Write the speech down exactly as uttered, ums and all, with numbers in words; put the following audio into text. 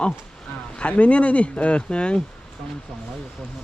เอา หันไปเนี่ยเลยดิ เออหนึ่ง ต้องสองร้อยกว่าคนครับ